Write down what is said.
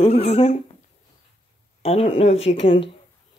I don't know if you can.